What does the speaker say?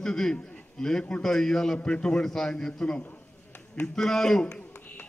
పరిస్థితి లేకుండా ఇవాళ పెట్టుబడి సాయం చేస్తున్నాం. విత్తనాలు.